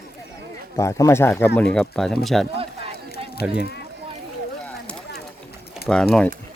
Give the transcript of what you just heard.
ป่าธรรมชาติครับมื้อนี้ครับป่าธรรมชาติ ป่าเลี้ยง ป่าน้อย